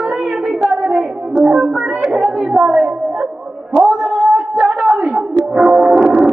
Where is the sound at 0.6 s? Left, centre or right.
Centre.